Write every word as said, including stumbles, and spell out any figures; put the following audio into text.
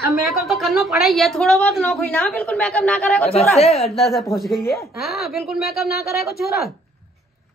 अब मेकअप तो करना पड़ा ही है थोड़ा बहुत, ना कोई ना बिल्कुल मेकअप ना करेगा छोरा। बस से अंदर से पहुंच गई है। हाँ बिल्कुल मेकअप ना करेगा छोरा।